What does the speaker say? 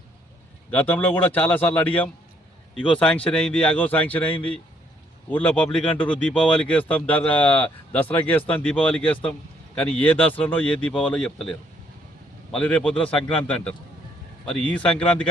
గతంలో కూడా చాలాసార్లు అడిగాం, ఇగో శాంక్షన్ అయింది, అగో శాంక్షన్ అయింది. ఊర్లో పబ్లిక్ అంటారు దీపావళికి వేస్తాం, దసరాకి వేస్తాం, దీపావళికి వేస్తాం. కానీ ఏ దసరానో ఏ దీపావళిలో చెప్తలేరు. మళ్ళీ రేపు పొద్దున సంక్రాంతి అంటారు. మరి ఈ సంక్రాంతికి.